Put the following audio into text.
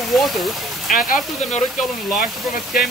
Water, and after the miracle when Elijah Prophet came.